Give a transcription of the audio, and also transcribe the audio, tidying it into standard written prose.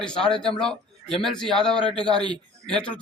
సారథ్యంలో ఎమ్మెల్సీ యాదవరెడ్డి గారి నేతృత్వం.